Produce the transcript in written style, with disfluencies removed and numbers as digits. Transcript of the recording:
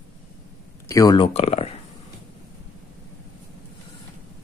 Yellow color.